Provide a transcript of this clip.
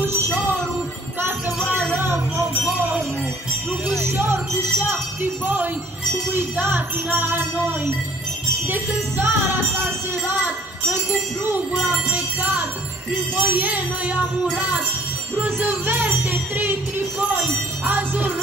Ușorul, ca să vă arăt ogorul, plugușor cu șapte boi, cum îi dat la noi. De când seara s-a înserat, noi cu plugul am plecat, prin poieni noi am urat, frunză verde, trei trifoi, azur.